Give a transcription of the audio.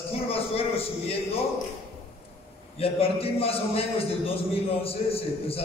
Curvas fueron subiendo y a partir más o menos del 2011 se empezaron.